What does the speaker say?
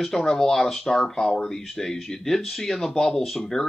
Just don't have a lot of star power these days. You did see in the bubble some very